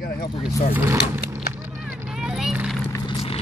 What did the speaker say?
Gotta help her get started.